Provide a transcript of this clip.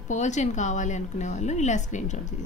Pearl chain కావాలి అనుకునే వాళ్ళు ఇలా స్క్రీన్ షాట్.